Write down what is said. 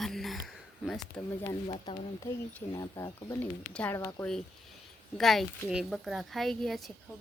મસ્ત મજાનું વાતાવરણ થઈ ગયું છે ને આપણા ખબર નહીં ઝાડવા કોઈ ગાય કે બકરા ખાઈ ગયા છે, ખબર.